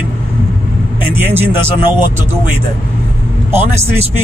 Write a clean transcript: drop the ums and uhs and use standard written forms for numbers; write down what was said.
And the engine doesn't know what to do with it. Honestly speaking,